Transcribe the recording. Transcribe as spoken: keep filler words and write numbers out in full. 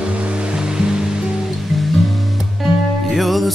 You're the